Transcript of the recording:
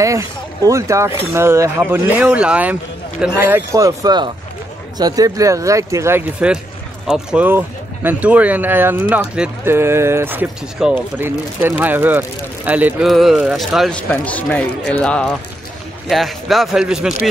Buldak med habanero lime. Den har jeg ikke prøvet før. Så det bliver rigtig, rigtig fedt at prøve. Men durian er jeg nok lidt skeptisk over, for den har jeg hørt er lidt af skraldespandssmag, eller ja, i hvert fald hvis man spiser.